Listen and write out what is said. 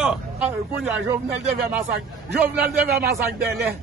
Kounya Jovenel te fè masak, Jovenel te fè masak Bèlè.